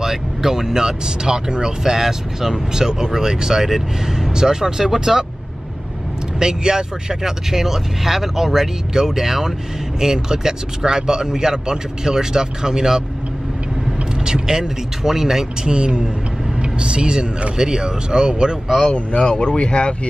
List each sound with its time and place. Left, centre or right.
0.0 s speech: centre
6.4 s speech: centre
14.2 s speech: centre
15.7 s speech: right
18.9 s speech: left